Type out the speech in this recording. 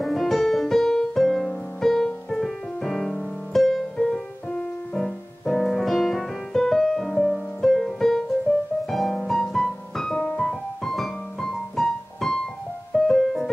(no speech)